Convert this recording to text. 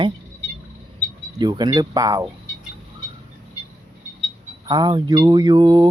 อยู่กันหรือเปล่า อ้าว อยู่ อยู่